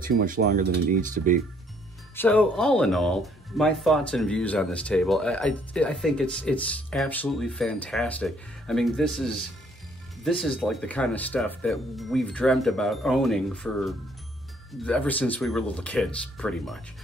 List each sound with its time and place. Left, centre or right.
0.0 s speech: right
2.1 s speech: centre